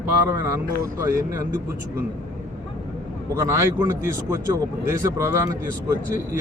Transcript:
అపారమైన అనుభవంతో అవన్నీ అందిపుచ్చుకుంది. ఒక నాయకుడిని తీసుకొచ్చి, ఒక దేశ ప్రధాని తీసుకొచ్చి ఈ